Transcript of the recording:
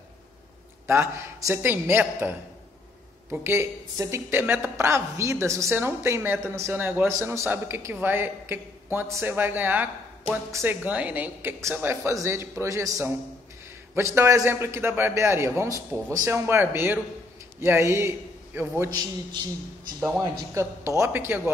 Tá? Você tem meta? Porque você tem que ter meta para a vida. Se você não tem meta no seu negócio, você não sabe o que que vai, quanto você vai ganhar, quanto que você ganha e nem o que que você vai fazer de projeção. Vou te dar um exemplo aqui da barbearia. Vamos supor, você é um barbeiro e aí eu vou te dar uma dica top aqui agora.